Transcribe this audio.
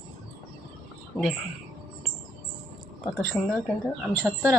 দেখুন কত সুন্দর কিন্তু আমসত্ত্বর।